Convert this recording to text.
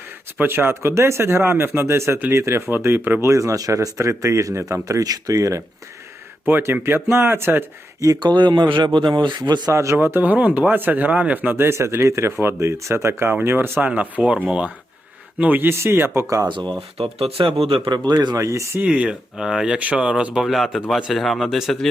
Спочатку 10 грамів на 10 літрів води, приблизно через 3 тижні, там 3-4. Потім 15, і коли ми вже будемо висаджувати в ґрунт, 20 грамів на 10 літрів води. Це така універсальна формула. Ну, EC я показував. Тобто це буде приблизно EC, якщо розбавляти 20 грам на 10